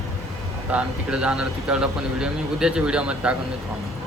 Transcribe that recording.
आता आम्ही तिकडे जाणार, तिकडला पण व्हिडिओ मी उद्याच्या व्हिडिओमध्ये टाकून मित्रांनो.